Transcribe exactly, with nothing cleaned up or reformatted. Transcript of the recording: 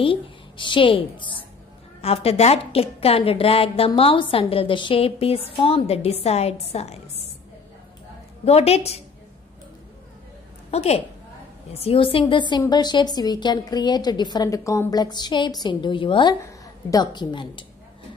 Shapes. After that, click and drag the mouse until the shape is formed the desired size. Got it? Okay. Yes, using the simple shapes, we can create different complex shapes into your document.